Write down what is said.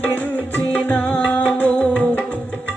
వెలిగించినావు.